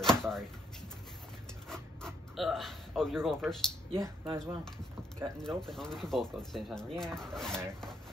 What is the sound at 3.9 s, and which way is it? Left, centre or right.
Speech, centre.